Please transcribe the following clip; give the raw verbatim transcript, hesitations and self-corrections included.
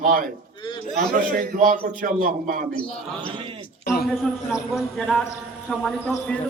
হয়। আমরা সেই দোয়া করছি, আল্লাহুম্মা আমিন। ফাউন্ডেশন সুনামগঞ্জ জেলার সম্মানিত ফিল্ড।